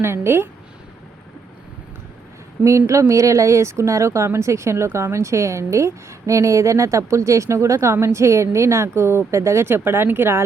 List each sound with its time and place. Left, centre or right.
0.0 s speech: right
2.6 s speech: right